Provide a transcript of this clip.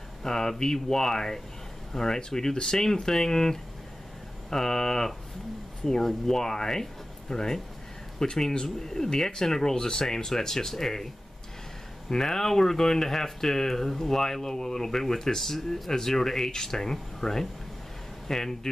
Vy. All right, so we do the same thing for y, right? Which means the x integral is the same, so that's just a. Now we're going to have to lie low a little bit with this 0 to h thing, right? And do